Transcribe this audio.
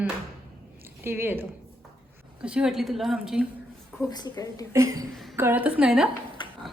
TV येतो. कशी वाटली तुला आमची? खूप सिक्युरिटी. कळतच नाही ना.